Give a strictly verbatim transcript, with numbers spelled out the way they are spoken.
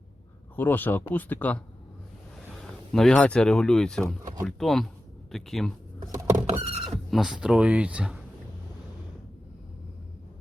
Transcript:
Хороша акустика. Навігація регулюється пультом таким. Настроюється.